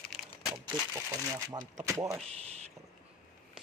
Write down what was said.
Komplit pokoknya, mantep bos.